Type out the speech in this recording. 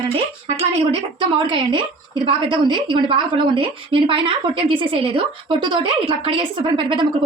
అండి. అట్లానే ఇదిగోండి పెద్ద మామిడికాయ అండి. ఇది బాగా పెద్దగా ఉంది. ఇదిగోండి బాగా పుల్లగా ఉంది. నేను పైన పొట్టు ఏం తీసేసేయలేదు, పొట్టుతోటే ఇట్లా కడిగేసి శుభ్రంగా పెద్ద పెద్ద ముక్కలు.